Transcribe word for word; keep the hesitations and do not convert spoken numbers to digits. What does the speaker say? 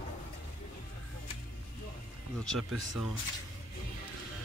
Zaczepy są.